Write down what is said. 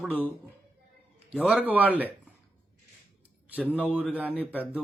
ఇప్పుడు ఎవరికి వాళ్ళే, చిన్న ఊరు కానీ పెద్ద.